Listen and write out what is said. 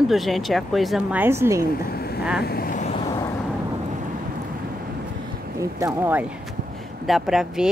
Gente, é a coisa mais linda, tá? Então, olha, dá pra ver.